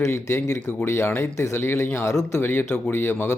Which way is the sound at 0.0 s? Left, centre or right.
Left.